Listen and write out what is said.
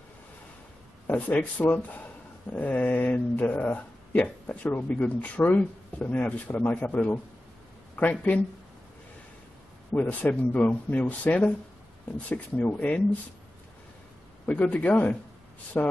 That's excellent. And yeah, that should all be good and true. So now I've just got to make up a little crankpin with a 7mm centre and 6mm ends. We're good to go. So